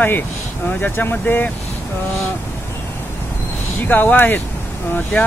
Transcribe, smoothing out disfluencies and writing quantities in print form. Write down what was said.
आहे, ज्याच्यामध्ये जी गावं आहेत त्या.